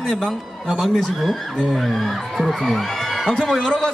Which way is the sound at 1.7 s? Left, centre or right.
Centre.